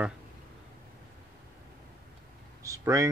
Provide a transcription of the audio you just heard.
Spring.